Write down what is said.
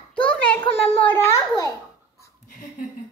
Tu vem comer morango, é?